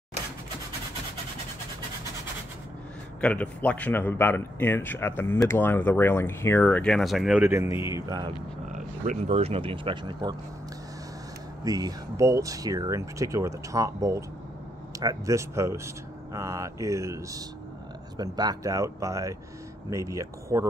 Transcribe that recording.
Got a deflection of about an inch at the midline of the railing here. Again, as I noted in the written version of the inspection report, the bolts here, in particular the top bolt at this post, has been backed out by maybe a quarter.